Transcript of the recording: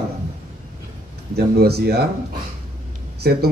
Jam 2 siang. Saya tunggu.